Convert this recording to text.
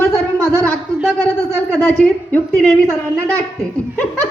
सर्व माझा राग सुद्धा करत असेल कदाचित. युक्ती नेहमी सर्वांना डाटते.